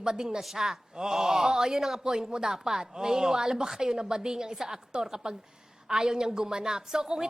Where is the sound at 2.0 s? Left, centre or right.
Right.